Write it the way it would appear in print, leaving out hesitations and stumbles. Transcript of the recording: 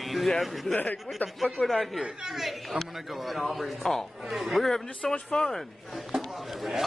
Yeah, like, what the fuck went on here? I'm gonna go up. Oh, we were having just so much fun.